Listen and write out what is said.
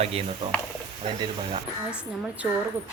വകയെന്ന് കേട്ടോ, അതെന്റെ ഒരു വക. നമ്മൾ ചോറ്.